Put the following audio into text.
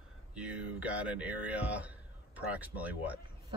You've got an area approximately what?